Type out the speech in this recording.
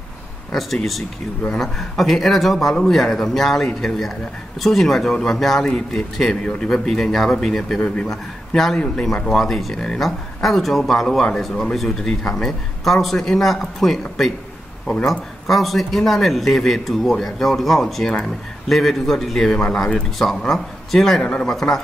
STCQ ပြောနော်။ Okay အဲ့တော့ကျွန်တော်ဘာလုပ်လို့ရလဲဆိုတော့မြားလေးထည့်လို့ရတယ်ဗျ။တချို့ချိန်မှာကျွန်တော်ဒီမှာမြားလေးထည့်ပြီးတော့ဒီဘက်ဘီနဲ့ညာဘက်ဘီနဲ့ဘယ်ဘက်ဘီမှာမြားလေးကိုနှိပ်မှာတွားသေးခြင်းတယ်လေနော်။အဲ့ဆိုကျွန်တော်ဘာလုပ်ရလဲဆိုတော့မိတ်ဆွေတတိထားမယ်။ Carousel inner အဖွင့်အပိတ်ဟုတ်ပြီနော်။ Carousel inner နဲ့ level 2ပေါ့ဗျာ။ကျွန်တော်ဒီကောင်ကိုကျင်းလိုက်မယ်။ Level 2ဆိုတော့ဒီ level မှာလာပြီးတော့ဒီဆောင်ပါနော်။ကျင်းလိုက်တာနော်ဒီမှာခဏ။